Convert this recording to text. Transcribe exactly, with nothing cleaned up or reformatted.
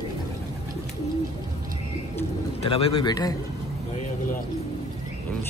तला भाई कोई बैठा है? भाई अगला।